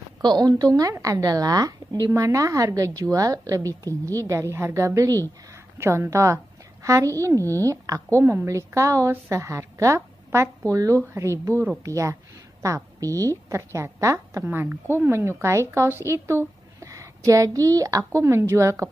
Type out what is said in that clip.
Keuntungan adalah di mana harga jual lebih tinggi dari harga beli. Contoh, hari ini aku membeli kaos seharga Rp40.000, tapi ternyata temanku menyukai kaos itu. Jadi aku menjual.